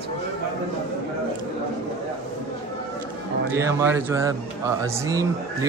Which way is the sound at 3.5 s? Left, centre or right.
Centre.